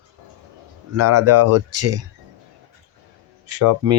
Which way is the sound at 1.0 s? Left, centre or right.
Right.